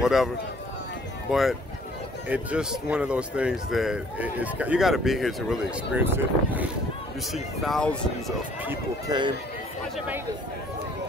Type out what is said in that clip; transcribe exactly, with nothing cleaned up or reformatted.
Whatever. But it's just one of those things that it's you got to be here to really experience it. You see thousands of people came.